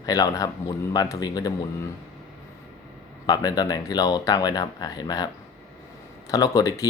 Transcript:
ให้เรานะครับ หมุนบานสวิงก็จะหมุน ปรับในตำแหน่งที่เราตั้งไว้นะครับเห็นไหมครับ ถ้าเรากดอีกที